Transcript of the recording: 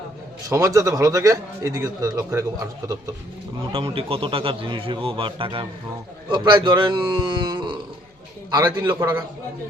সমাজ যাতে ভালো থাকে এদিকে লক্ষ্য রাখে আরক্ষা দপ্তর। মোটামুটি কত টাকার জিনিস হইব বা টাকা? প্রায় ধরেন 2.5-3 লক্ষ টাকা।